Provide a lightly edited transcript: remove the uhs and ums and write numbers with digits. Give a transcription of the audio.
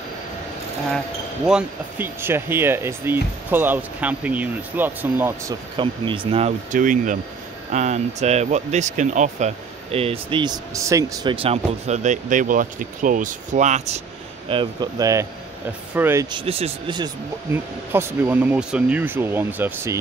One feature here is the pull-out camping units. Lots and lots of companies now doing them, and what this can offer is these sinks, for example, so they will actually close flat. We've got there a fridge. This is possibly one of the most unusual ones I've seen.